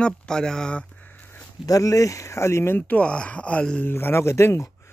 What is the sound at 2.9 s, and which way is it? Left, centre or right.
Speech, left.